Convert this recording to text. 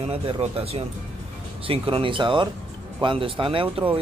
De rotación. Sincronizador, cuando está neutro.